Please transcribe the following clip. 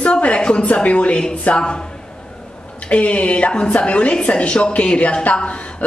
Quest'opera è consapevolezza, e la consapevolezza di ciò che in realtà